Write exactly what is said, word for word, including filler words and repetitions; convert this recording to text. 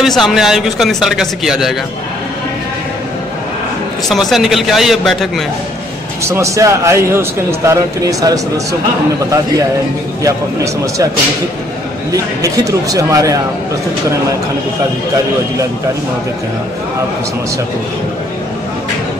भी सामने आई कि उसका निस्तारण कैसे किया जाएगा? समस्या निकल के आई है बैठक में? समस्या आई है, उसके निस्तारण के लिए सारे सदस्यों को हमने बता दिया है कि आप अपनी समस्या को लिखित लिखित रूप से हमारे यहाँ प्रस्तुत करें। मैं खंड विकास अधिकारी और जिलाधिकारी महोदय के यहाँ आपकी समस्या को।